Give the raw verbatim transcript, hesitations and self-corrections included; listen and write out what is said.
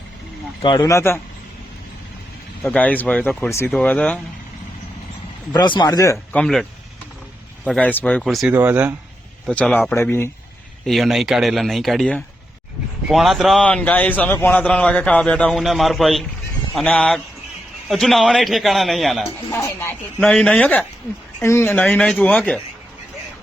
કાઢું ના તા. તો ગાઈસ, ભાઈ તો ખુરશી ધોવા છે. Brush મારજે complete. તો ગાઈસ, ભાઈ ખુરશી ધોવા છે. તો ચલો, આપણે બી એ નહીં કાઢે એટલે નહીં કાઢીએ. પોણા ત્રણ ગાઈસ, અમે પોણા ત્રણ વાગે ખાવા બેઠા, હું ને માર ભાઈ. અને આ હજુ નાવાના ઠેકાણા નહીં આના. નહીં નહીં હો કે નહીં નહીં તું હા કે.